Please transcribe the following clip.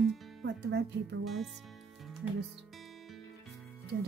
What the red paper was. I just did.